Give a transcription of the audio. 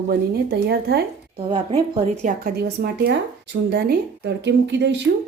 બનીને તૈયાર થાય. તો હવે આપણે ફરીથી આખા દિવસ માટે આ છુંદાને તડકે મૂકી દઈશું.